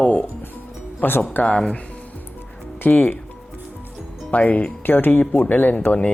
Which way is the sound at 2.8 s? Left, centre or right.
Left.